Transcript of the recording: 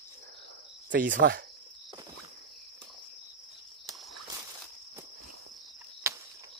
这一串。